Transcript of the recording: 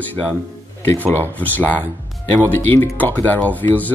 Is gedaan. Kijk, voilà, verslagen. Ja, maar die eenden kakken daar wel veel.